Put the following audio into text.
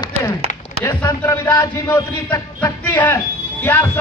हैं। ये संत रविदास जी में उतनी तक शक्ति है कि आप।